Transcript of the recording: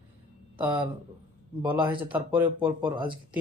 তার বলা হয়েছে, তারপরে পরপর আজকে।